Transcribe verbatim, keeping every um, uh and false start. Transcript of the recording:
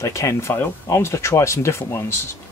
They can fail. I wanted to try some different ones.